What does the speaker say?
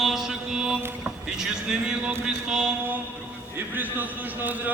Нашего и честным Его крестом, и присносущного.